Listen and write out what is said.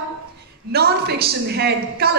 Non-fiction head, Color.